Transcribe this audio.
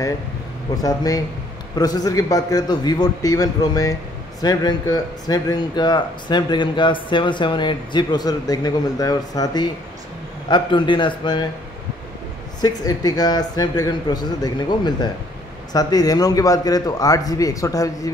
है। और साथ में प्रोसेसर की बात करें तो Vivo T1 Pro में स्नैपड्रैगन का 778G processor देखने को मिलता है। और साथ ही F29 में 680 का स्नैपड्रैगन प्रोसेसर देखने को मिलता है। साथ ही रैम रोम की बात करें तो 8 GB 128 GB।